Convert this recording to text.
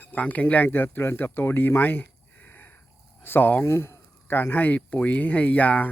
ความแข็งแรงเจริญเติบโตดีไหม สองการให้ปุ๋ยให้ยา